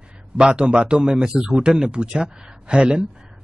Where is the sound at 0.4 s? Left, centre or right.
Right.